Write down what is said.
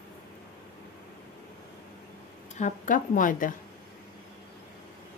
Half cup ময়দা।